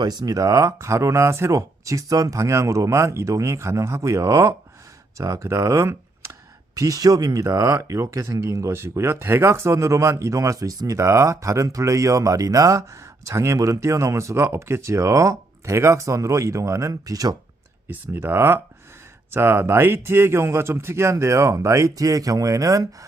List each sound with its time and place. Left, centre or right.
0.0 s speech: right
6.7 s speech: right
17.8 s speech: right